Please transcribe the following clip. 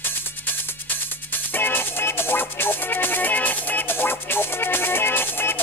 (no speech)